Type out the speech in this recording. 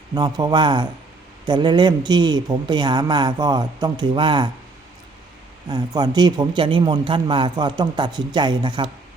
เนาะเพราะว่าแต่ละเล่มที่ผมไปหามาก็ต้องถือว่า ก่อนที่ผมจะนิมนต์ท่านมาก็ต้องตัดสินใจนะครับ